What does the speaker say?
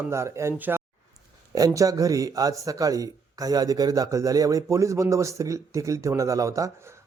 आमदार यांच्या घरी आज सकाळी काही अधिकारी दाखल झाले. यावेळी पोलीस बंदोबस्त देखील ठेवण्यात आला होता.